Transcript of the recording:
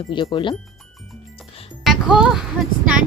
পুজো করলাম। দেখো স্নান।